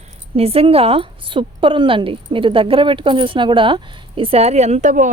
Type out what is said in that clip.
నిజంగా సూపర్ ఉందండి. మీరు దగ్గర పెట్టుకొని చూసినా కూడా ఈ శారీ ఎంత బాగుంది.